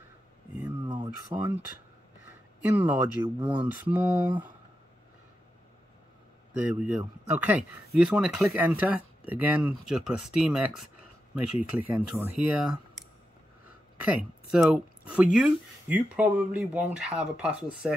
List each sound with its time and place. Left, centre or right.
0.7 s a sound: centre
2.6 s speech: centre
3.3 s speech: centre
3.6 s speech: centre
6.5 s speech: centre
11.9 s speech: centre
14.0 s speech: centre